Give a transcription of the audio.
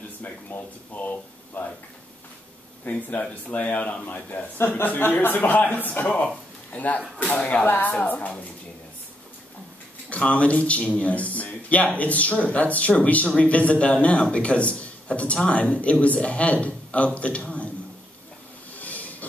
Just make multiple, like, things that I just lay out on my desk for 2 years of high school. And that coming out episode is Comedy Genius. Comedy Genius. Yeah, it's true. That's true. We should revisit that now because at the time, it was ahead of the time.